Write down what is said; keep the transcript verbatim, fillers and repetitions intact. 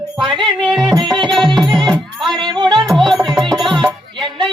பனி நீர் விழிகளிலே பணிவுடன் ஓர் விழியால் என்னை.